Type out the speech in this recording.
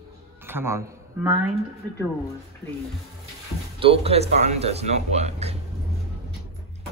Come on. Mind the doors, please. Door close button does not work.